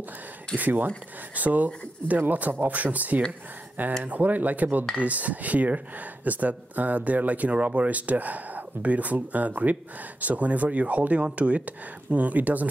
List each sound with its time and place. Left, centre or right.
0.6 s speech: right